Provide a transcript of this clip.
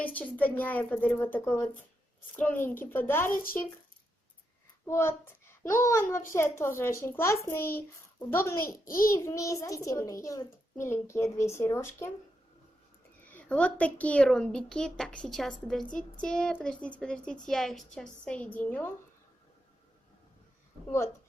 Через 2 дня я подарю вот такой вот скромненький подарочек. Вот. Ну, он вообще тоже очень классный, удобный и вместительный. Вот такие вот миленькие две сережки. Вот такие ромбики. Так, сейчас, подождите, подождите, подождите, я их сейчас соединю. Вот.